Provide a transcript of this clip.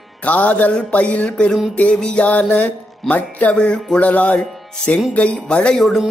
காதல் பயில் பெரும் தேவியான மட்டவிழ் குழலாள் செங்கை வளையொடும்.